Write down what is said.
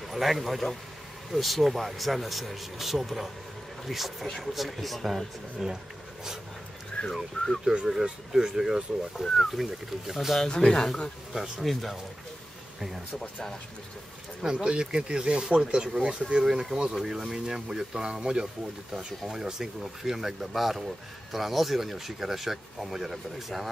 A legnagyobb szlovák zeneszerző szobra Liszt Ferenc. Liszt Ferenc, igen. Tőzsdege a szlovák kortárs, mindenki tudja. Na de ez így Persze. Mindenhol. Igen. Nem, egyébként az ilyen fordításokra visszatérve, én nekem az a véleményem, hogy talán a magyar fordítások, a magyar szinkronok filmekben bárhol talán azért annyira sikeresek a magyar emberek számára.